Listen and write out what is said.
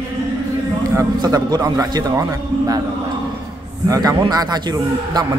សុទ្ធតែប្រកួតអន្តរជាតិទាំងអស់ណា។ បាទបាទ។ កាលមុនអាចថាជាលំដាប់។